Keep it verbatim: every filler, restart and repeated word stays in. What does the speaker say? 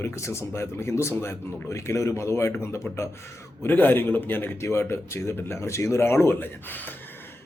Christian സമുദായത്തിൽ, ഹിന്ദു സമുദായത്തിൽ നിന്നുള്ള ഒരിക്കലും ഒരു മതവുമായിട്ട് ബന്ധപ്പെട്ട ഒരു കാര്യങ്ങളും ഞാൻ നെഗറ്റീവായിട്ട് ചെയ്തിട്ടില്ല. അങ്ങനെ ചെയ്യുന്ന ഒരാളുമല്ല ഞാൻ.